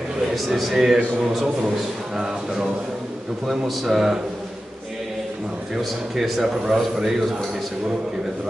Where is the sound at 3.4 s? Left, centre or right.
Centre.